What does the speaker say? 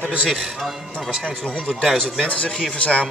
Hebben zich waarschijnlijk zo'n 100.000 mensen zich hier verzameld.